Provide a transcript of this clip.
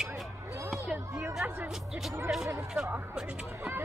Because you guys are just sitting there and it's so awkward.